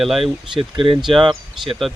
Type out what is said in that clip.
आहे. शेतकऱ्यांच्या शेतात.